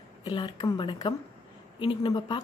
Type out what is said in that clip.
எல்லாருக்கும் வணக்கம். இன்றைக்கி நம்ம பார்க்க